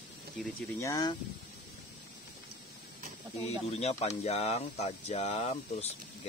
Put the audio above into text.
Ciri-cirinya di durinya panjang, tajam, terus.